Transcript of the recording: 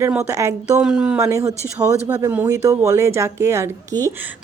মতো একদম মানে হচ্ছে সহজভাবে মোহিত বলে যাকে আর কি।